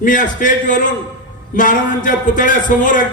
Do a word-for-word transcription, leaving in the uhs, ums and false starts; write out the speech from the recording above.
मी या स्टेजवरून महाराजांच्या पुतळ्यासमोर.